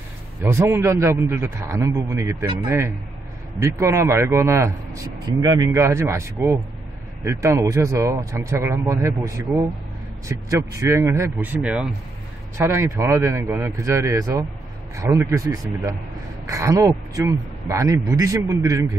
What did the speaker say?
여성 운전자분들도 다 아는 부분이기 때문에 믿거나 말거나 긴가민가 하지 마시고 일단 오셔서 장착을 한번 해 보시고 직접 주행을 해 보시면 차량이 변화되는 거는 그 자리에서 바로 느낄 수 있습니다. 간혹 좀 많이 무디신 분들이 좀